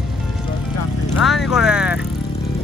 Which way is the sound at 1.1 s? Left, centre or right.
Centre.